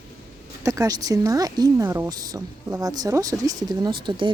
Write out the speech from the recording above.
Така ж ціна і на Россо. Лаваца Россо 299.